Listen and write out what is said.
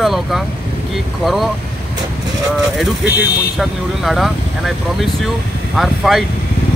लोकांक की खरो एड्युकेटेड मनशाक निवडून हाडा, and I promise you our fight.